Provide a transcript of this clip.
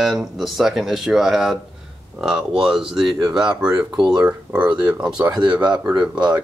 And the second issue I had was the evaporative cooler, or the, I'm sorry, the evaporative